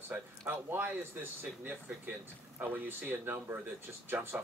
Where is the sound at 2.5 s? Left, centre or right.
Right.